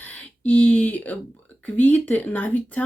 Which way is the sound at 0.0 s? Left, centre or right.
Left.